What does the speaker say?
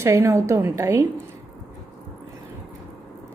Shine అవుతూ ఉంటాయి.